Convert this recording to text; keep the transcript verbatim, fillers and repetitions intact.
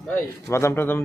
বাদাম টাদাম।